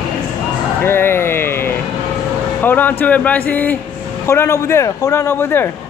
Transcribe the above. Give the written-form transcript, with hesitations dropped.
Okay. Hold on to it, Brycey. Hold on over there. Hold on over there.